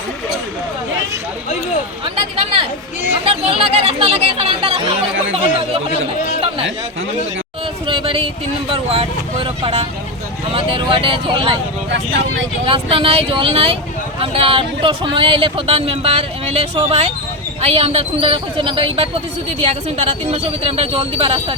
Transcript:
আমরা দিতাম না, আমরা জল লাগে, রাস্তা লাগে, এখানে আমরা রাস্তা দিতাম না। চুরাইবাড়ি 3 নম্বর ওয়ার্ড, ভৈরবপাড়া। আমাদের ওয়ার্ডে জল নাই, রাস্তা নাই, জল নাই। আমরা দুটো সময় আইলে প্রধান, মেম্বার, এমএলএ সবাই আই আমরা তোমরা কইছেন, আমরা এইবার প্রতিশ্রুতি দিয়া গেছেন, তারা 3 মাসের ভিতরে আমরা জল দিবা, রাস্তা।